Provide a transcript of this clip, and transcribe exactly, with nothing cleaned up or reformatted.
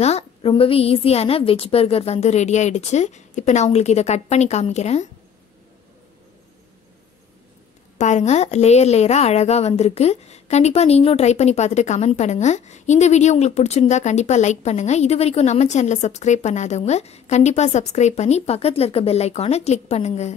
ரொம்பவே ஈஸியான veg burger வந்து ரெடி ஆயிடுச்சு. இப்போ நான் உங்களுக்கு இதை கட் பண்ணி காமிக்கிறேன். பாருங்கள், லேயர் லேயராக அழகாக வந்திருக்கு. கண்டிப்பாக நீங்களும் ட்ரை பண்ணி பார்த்துட்டு கமெண்ட் பண்ணுங்கள். இந்த வீடியோ உங்களுக்கு பிடிச்சிருந்தா கண்டிப்பாக லைக் பண்ணுங்கள். இது வரைக்கும் நம்ம சேனலை சப்ஸ்கிரைப் பண்ணாதவங்க கண்டிப்பாக சப்ஸ்கிரைப் பண்ணி பக்கத்தில் இருக்க பெல் ஐக்கானை கிளிக் பண்ணுங்கள்.